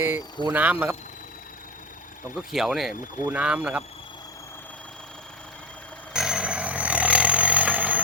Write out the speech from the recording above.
คูน้ำนะครับ ตรงเขียวเนี่ยมันคูน้ำนะครับ